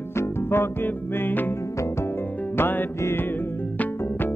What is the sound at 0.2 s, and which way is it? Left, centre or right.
Music, left.